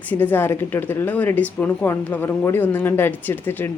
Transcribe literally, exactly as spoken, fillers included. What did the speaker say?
മിക്സിന്റെ ജാറൊക്കെ ഇട്ട് കൊടുത്തിട്ടുള്ള ഒരു ടീസ്പൂൺ കോൺഫ്ലവറും കൂടി ഒന്നും കണ്ട് അടിച്ചെടുത്തിട്ടുണ്ട്.